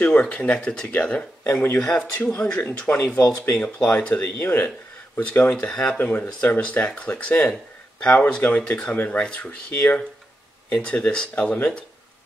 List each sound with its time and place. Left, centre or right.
0.0 s speech: centre
1.5 s speech: left
1.8 s speech: centre
4.4 s speech: left
4.6 s a sound: left
5.4 s speech: centre
5.9 s speech: left
8.9 s speech: left
9.2 s speech: centre